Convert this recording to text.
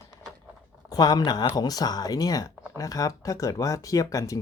ความหนาของสายเนี่ยนะครับ ถ้าเกิดว่าเทียบกันจ